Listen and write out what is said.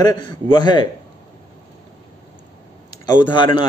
वह अवधारणा।